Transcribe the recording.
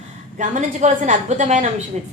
గమనించుకోవాల్సిన అద్భుతమైన అంశం ఇది.